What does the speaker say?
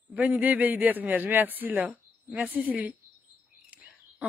Bonne idée, belle idée à ton village. Merci Laure. Merci Sylvie.